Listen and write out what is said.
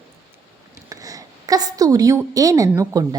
ಕಸ್ತೂರಿಯು ಏನನ್ನು ಕೊಂಡನು?